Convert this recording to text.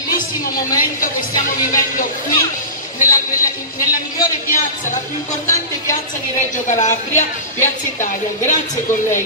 Bellissimo momento che stiamo vivendo qui nella migliore piazza, la più importante piazza di Reggio Calabria, Piazza Italia. Grazie colleghi.